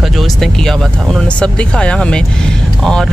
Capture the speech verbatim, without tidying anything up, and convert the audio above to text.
जो इसने किया हुआ था, उन्होंने सब दिखाया हमें। और।